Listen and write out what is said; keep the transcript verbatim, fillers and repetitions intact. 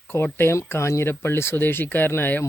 Kottayam Kanjirappally സ്വദേശിക്കാരനായ.